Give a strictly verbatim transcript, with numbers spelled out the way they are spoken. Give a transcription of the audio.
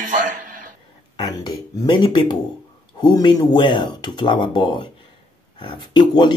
Fine. And many people who mean well to Flower Boy have equally.